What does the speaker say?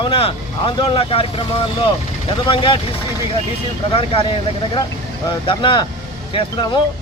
కావున ఆందోళన కార్యక్రమాల్లో ప్రథమంగా డీసీబీ ప్రధాన కార్యాలయం దగ్గర ధర్నా చేస్తున్నాము.